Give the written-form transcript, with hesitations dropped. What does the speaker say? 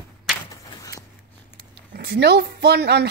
It's no fun on